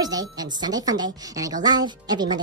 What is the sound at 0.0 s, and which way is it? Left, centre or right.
A woman's voice, centre.